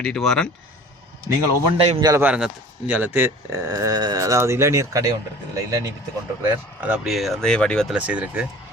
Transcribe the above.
காட்டிட்டு வரேன். நீங்கள் ஒவ்வொன்றையும் இஞ்சால பாருங்க. இஞ்சால அதாவது இளநீர் கடை ஒன்று இருக்குது. இதில் இளநீர் விற்று கொண்டிருக்கிறார். அது அப்படியே அதே வடிவத்தில் செய்திருக்கு.